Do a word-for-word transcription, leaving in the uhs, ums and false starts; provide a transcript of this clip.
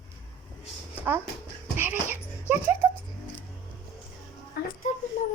Al. Ver ver yat. Yat yat yat. Anahtar bulmam.